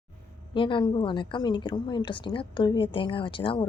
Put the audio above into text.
என் அன்பு வணக்கம். இன்றைக்கி ரொம்ப இன்ட்ரெஸ்டிங்காக துருவிய தேங்காய் வச்சு தான் ஒரு